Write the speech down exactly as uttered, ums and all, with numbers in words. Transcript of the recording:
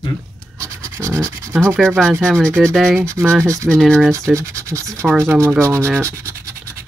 Mm. All right. I hope everybody's having a good day. Mine has been interested as far as I'm gonna go on that.